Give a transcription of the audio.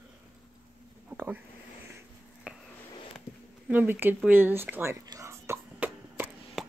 Hold on. Let me get rid of this plant.